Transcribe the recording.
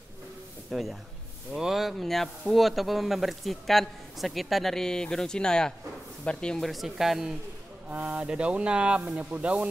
Itu aja. Oh, menyapu ataupun membersihkan sekitar dari Gedung Cina ya. Seperti membersihkan dedaunan, menyapu daun.